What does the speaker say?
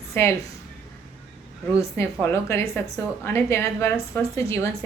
Self રૂલ્સને follow કરી શકશો અને તેના દ્વારા સ્વસ્થ જીવન.